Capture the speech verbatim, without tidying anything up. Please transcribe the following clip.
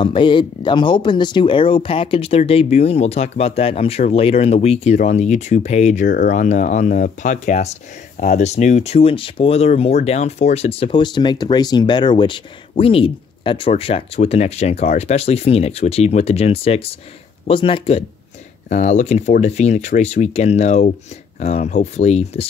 Um, it, I'm hoping this new aero package they're debuting, we'll talk about that, I'm sure, later in the week, either on the YouTube page or, or on the on the podcast. Uh, this new two-inch spoiler, more downforce. It's supposed to make the racing better, which we need at short tracks with the next-gen car, especially Phoenix, which even with the Gen six wasn't that good. Uh, looking forward to Phoenix race weekend, though. Um, hopefully the